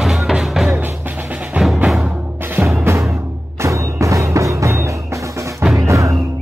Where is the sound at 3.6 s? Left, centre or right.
Right.